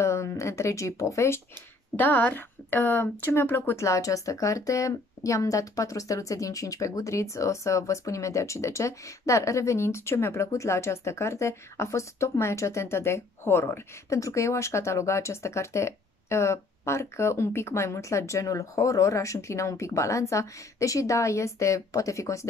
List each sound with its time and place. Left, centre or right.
0.0 s speech: left
2.0 s a woman's voice: left